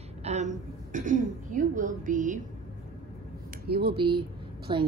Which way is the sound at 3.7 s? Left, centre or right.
Right.